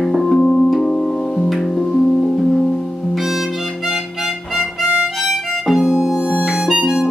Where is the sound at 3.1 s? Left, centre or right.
Centre.